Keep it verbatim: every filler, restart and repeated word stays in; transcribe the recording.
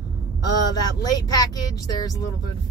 Uh, that late package, there's a little bit of